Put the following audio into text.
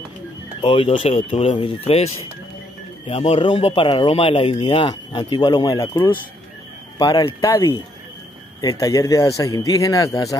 Hoy 12 de octubre de 2023, llevamos rumbo para la Loma de la Dignidad, antigua Loma de la Cruz, para el TADI, el taller de danzas indígenas, danzas